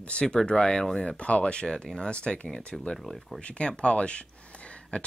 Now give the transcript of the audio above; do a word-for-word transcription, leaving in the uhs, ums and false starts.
super dry animal and polish it. You know, that's taking it too literally, of course. You can't polish a